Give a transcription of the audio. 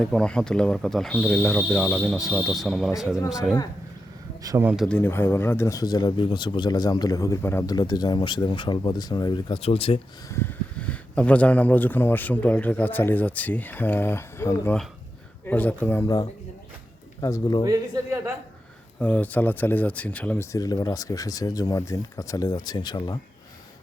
আলাইকুম রহমতুল্লাহ বরকাত। আলহামদুলিল্লাহ রবিল আলমিন, আসসালাতু ওয়াসসালামু আলা সাইয়্যিদিল মুরসালিন। সম্মানিত দিনী ভাই বোনেরা, দিনাজপুর জেলার বীরগঞ্জ উপজেলা জামতলী ফকিরপাড়া আব্দুল্লাহ জামে মসজিদ এবং স্বল্প ইসলাম লাইব্রেরির কাজ চলছে। আপনারা জানেন আমরা যখন ওয়াশরুম টয়লেটের কাজ চালিয়ে যাচ্ছি। আমরা পর্যায়ক্রমে আমরা কাজগুলো চালিয়ে যাচ্ছি ইনশাল্লাহ। মিস্ত্রি লেবার আজকে এসেছে, জুমার দিন কাজ চালিয়ে যাচ্ছে ইনশাল্লাহ।